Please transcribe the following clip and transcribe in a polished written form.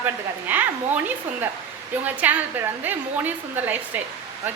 எடுத்துக்காதீங்க, மோனி சுந்தர். இவங்க சேனல் பேர் வந்து மோனி சுந்தர் லைஃப் ஸ்டைல்.